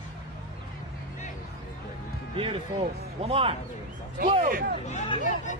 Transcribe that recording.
Beautiful. One more. Explode.